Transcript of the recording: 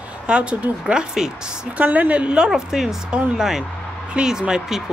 How to do graphics. You can learn a lot of things online. Please, my people.